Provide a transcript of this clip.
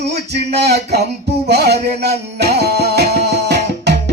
చూచిన కంపు వారెనన్నా.